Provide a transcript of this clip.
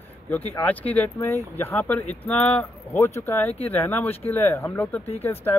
क्योंकि आज की डेट में यहाँ पर इतना हो चुका है कि रहना मुश्किल है। हम लोग तो ठीक है।